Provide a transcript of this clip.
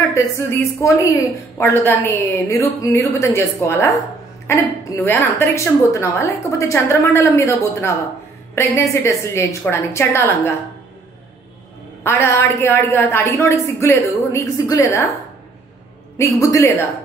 టెస్టులు తీసుకొని వాళ్ళు దాన్ని నిరూపితం చేసుకోవాలా? అని నువ్వేమైనా అంతరిక్షం పోతున్నావా లేకపోతే చంద్రమండలం మీద పోతున్నావా ప్రెగ్నెన్సీ టెస్టులు చేయించుకోవడానికి? చండాలంగా ఆడికి అడిగినోడికి సిగ్గులేదు, నీకు సిగ్గులేదా? నీకు బుద్ధి లేదా?